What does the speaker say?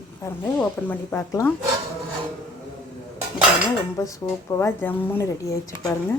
பாருங்கள், ஓப்பன் பண்ணி பார்க்கலாம். பாருங்கள், ரொம்ப சூப்பராக ஜம்முன்னு ரெடி ஆயிடுச்சு பாருங்கள்.